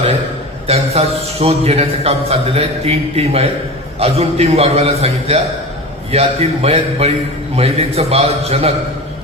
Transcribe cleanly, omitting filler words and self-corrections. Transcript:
आहे, त्यांचा शोध घेण्याचं काम चाललेलं आहे. तीन टीम आहे, अजून टीम वाढवायला सांगितल्या. यातील मयत बळी महिलेचं बाळ जनक.